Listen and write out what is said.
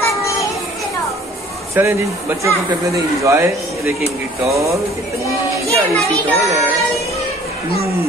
चलें जी, बच्चों को करने दें इंजॉय। ये देखिए इनकी डॉल कितनी प्यारी सी डॉल है।